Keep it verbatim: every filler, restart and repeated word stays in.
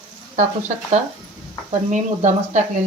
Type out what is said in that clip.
टाकू शकता, पण मी मुद्दामच टाकलेलं.